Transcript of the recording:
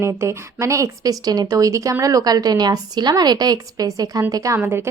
ট্রেনেতে, মানে এক্সপ্রেস ট্রেনেতে। ওইদিকে আমরা লোকাল ট্রেনে আসছিলাম আর এটা এক্সপ্রেস। এখান থেকে আমাদেরকে।